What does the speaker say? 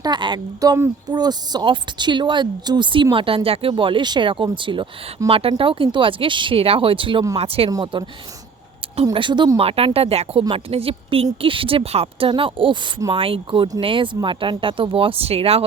একদম পুরো সফট ছিল আর জুসি মাটন যাকে বলে সেরকম ছিল। মাটনটাও কিন্তু আজকে সেরা হয়েছিল মাছের মতন। তোমরা শুধু মাটনটা দেখো, মাটনের যে পিঙ্কিশ যে ভাবটা না, ওফ my goodness, মাটনটা তো বস সেরা।